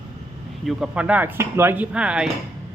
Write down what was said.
อยู่กับ Honda Click 125i.